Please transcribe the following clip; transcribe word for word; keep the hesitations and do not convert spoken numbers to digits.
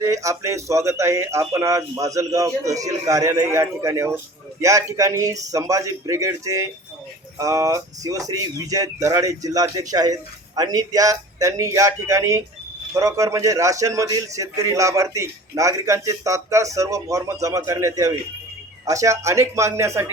ते आपले स्वागत आहे. आपण आज माजलगाव तहसील कार्यालय या ठिकाणी आहोत. या ठिकाणी संभाजी ब्रिगेडचे अ, शिवश्री विजय दराडे जिल्हाध्यक्ष आहेत आणि त्या त्यांनी या ठिकाणी खरोखर म्हणजे राशनमधील शेतकरी लाभार्थी नागरिकांचे तात्काळ सर्व फॉर्म जमा करण्यात यावे अशा अनेक मागण्यासाठी.